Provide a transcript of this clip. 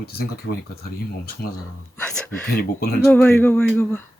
생각해보니까 다리 힘 엄청나잖아. 맞아. 괜히 못 걷는 이거 봐, 이거 봐, 이거 봐.